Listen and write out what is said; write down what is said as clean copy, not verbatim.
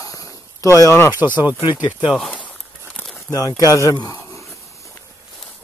To je ono što sam otprilike hteo da vam kažem.